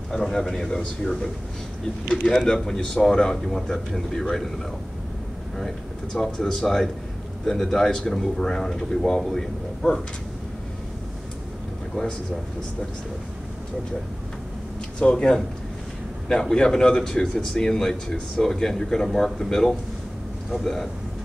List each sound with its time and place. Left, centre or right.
0.1 s a man's voice: centre
6.1 s speech: centre
15.0 s a man's voice: centre